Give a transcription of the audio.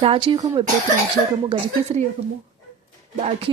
రాజయోగము, విపరీత రాజయోగము, గజకేసరి యోగము, భాగ్య.